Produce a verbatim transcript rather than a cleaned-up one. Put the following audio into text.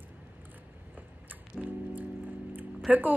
Pickle.